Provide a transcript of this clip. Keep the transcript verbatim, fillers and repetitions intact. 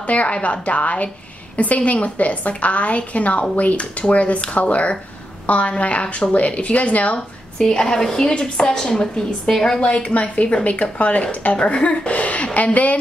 There, I about died. And same thing with this. Like, I cannot wait to wear this color on my actual lid. If you guys know, see, I have a huge obsession with these. They are like my favorite makeup product ever. And then